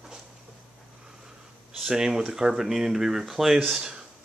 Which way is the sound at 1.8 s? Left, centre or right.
Centre.